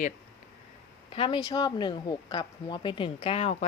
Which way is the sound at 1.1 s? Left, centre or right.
Left.